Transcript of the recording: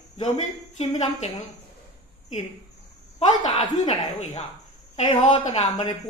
Zomi Chin minam teng in hoitah a jui nalai u ahi. Eiho tana Manipur.